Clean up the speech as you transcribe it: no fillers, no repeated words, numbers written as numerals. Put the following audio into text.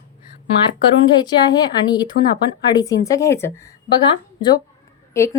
Mark करून घ्यायची आहे आणि इथून आपण 2.5 इंच घ्यायचं. बघा, जो एक